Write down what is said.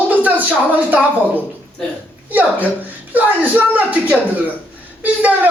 Oldukça şahlanış daha fazla oldu. Evet. Yaptık. Biz aynısını anlattık kendilerine. Biz devre